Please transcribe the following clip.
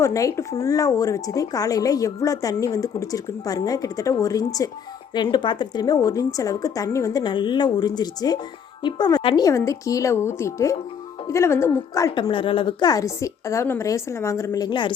ஒரு நைட்டு ஃபுல்லாக ஊற வச்சது காலையில் எவ்வளோ தண்ணி வந்து குடிச்சிருக்குன்னு பாருங்கள். கிட்டத்தட்ட 1 இன்ச்சு, ரெண்டு பாத்திரத்துலையுமே 1 இன்ச் அளவுக்கு தண்ணி வந்து நல்லா உறிஞ்சிருச்சு. இப்போ தண்ணியை வந்து கீழே ஊற்றிட்டு இதில் வந்து 3/4 டம்ளர் அளவுக்கு அரிசி, அதாவது நம்ம ரேஷனில் வாங்குறோம் இல்லைங்களா.